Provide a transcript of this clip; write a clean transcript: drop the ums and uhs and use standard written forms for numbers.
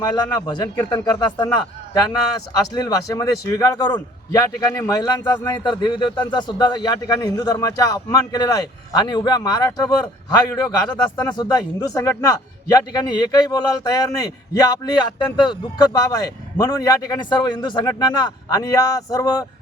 महिलांना भजन कीर्तन करत असताना त्यांना अश्लील भाषेमध्ये शिवीगाळ करून या ठिकाणी महिलांचाच नाही तर देवीदेवतांचा सुद्धा या ठिकाणी हिंदू धर्माचा अपमान केलेला आहे. आणि उभ्या महाराष्ट्रभर हा व्हिडिओ गाजत असताना सुद्धा हिंदू संघटना या ठिकाणी एकही बोलायला तयार नाही. ही आपली अत्यंत दुःखद बाब आहे. म्हणून या ठिकाणी सर्व हिंदू संघटनांना आणि या सर्व